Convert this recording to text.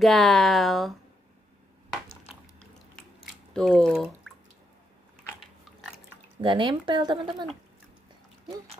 Gagal. Tuh. Nggak nempel, teman-teman.